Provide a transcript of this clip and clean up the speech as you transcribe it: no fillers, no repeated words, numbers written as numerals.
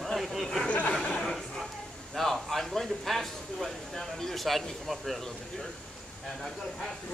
Now, I'm going to pass the stand on either side, and we come up here a little bit, sir. And I'm going to pass the